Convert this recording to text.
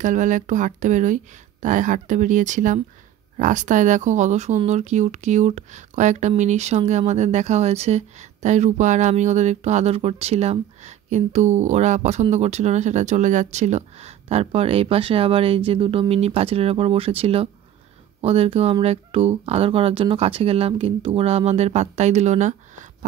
বিকালবেলা একটু হাঁটতে বেরোই, তাই হাঁটতে বেরিয়েছিলাম। রাস্তায় দেখো কত সুন্দর কিউট কিউট কয়েকটা মিনির সঙ্গে আমাদের দেখা হয়েছে। তাই রূপা আর আমি ওদের একটু আদর করছিলাম, কিন্তু ওরা পছন্দ করছিল না, সেটা চলে যাচ্ছিল। তারপর এই পাশে আবার এই যে দুটো মিনি পাঁচিলের ওপর বসেছিল, ওদেরকেও আমরা একটু আদর করার জন্য কাছে গেলাম, কিন্তু ওরা আমাদের পাত্তাই দিল না।